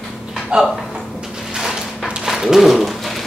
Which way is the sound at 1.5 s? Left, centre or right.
Centre.